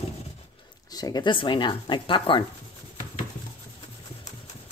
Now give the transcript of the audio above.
Shake it this way now, like popcorn.